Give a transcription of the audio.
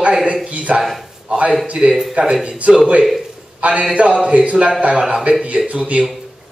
爱咧基层，哦，爱这个佮人民做伙，按呢才有提出咱台湾人欲治的主张。